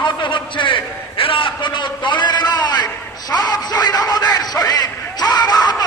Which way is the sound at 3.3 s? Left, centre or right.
Left.